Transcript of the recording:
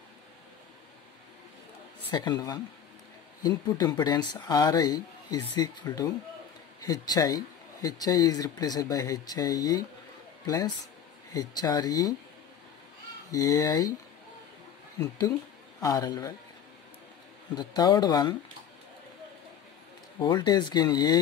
Second one, input impedance Ri is equal to HI, HI is replaced by HIE plus HRE AI into RL value. The third one, voltage gain A.